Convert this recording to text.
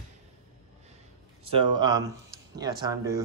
So, yeah, time to